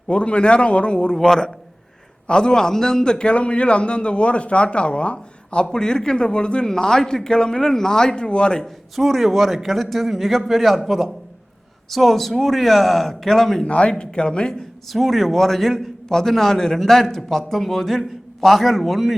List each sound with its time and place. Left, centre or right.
0.1 s a man's voice: left
2.2 s a man's voice: left
5.6 s a man's voice: centre
9.0 s a man's voice: centre
13.7 s a man's voice: left
14.9 s a man's voice: centre